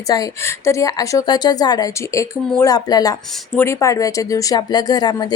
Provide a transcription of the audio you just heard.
आहे. तर या अशोकाच्या झाडाची एक मूळ आपल्याला गुढीपाडव्याच्या दिवशी आपल्या घरामध्ये.